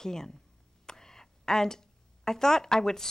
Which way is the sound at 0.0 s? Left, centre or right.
Centre.